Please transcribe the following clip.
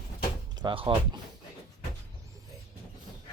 ฝาครอบ